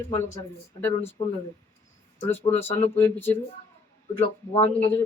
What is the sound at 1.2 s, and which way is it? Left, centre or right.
Speech, centre.